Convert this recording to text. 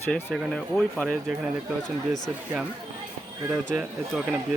সেখানে ওই পারে যেখানে দেখতে পাচ্ছেন বিএসএফ ক্যাম্প, এটা হচ্ছে এই তো এখানে।